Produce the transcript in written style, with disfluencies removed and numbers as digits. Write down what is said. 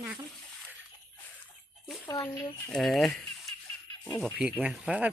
น้ำ อ่อนอยู่ เออ โอ้ บักพริกไหม พาด